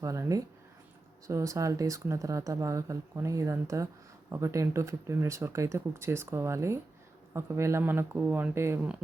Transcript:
So salt వేసుకున్న తర్వాత బాగా కలుపుకొని ఇదంతా ఒక 10 to 15 minutes వరకు అయితే కుక్ చేసుకోవాలి. ఒకవేళ మనకు అంటే.